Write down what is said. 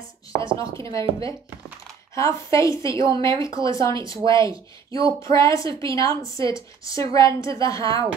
She says, knocking him over. Have faith that your miracle is on its way. Your prayers have been answered. Surrender the how.